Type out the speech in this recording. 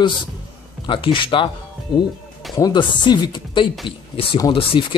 Aqui está o Honda Civic Type. Esse Honda Civic.